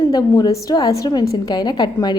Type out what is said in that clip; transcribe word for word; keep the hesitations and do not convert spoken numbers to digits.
ಮೂರಷ್ಟು ಹಸಿರು ಮೆಣಸಿನ್ಕಾಯಿನ ಕಟ್ ಮಾಡಿ.